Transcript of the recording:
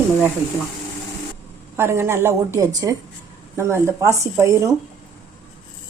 நம்ம வேக வைக்கலாம். பாருங்கள், நல்லா ஓட்டியாச்சு. நம்ம அந்த பாசி பயிரும்.